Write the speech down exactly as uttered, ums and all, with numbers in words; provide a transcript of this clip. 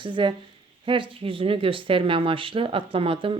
Size her yüzünü gösterme amaçlı atlamadım.